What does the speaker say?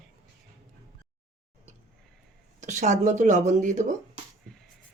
তো স্বাদ মতো লবণ দিয়ে দেবো।